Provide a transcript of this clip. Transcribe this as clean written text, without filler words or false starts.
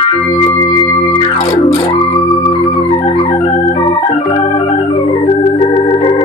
(no speech)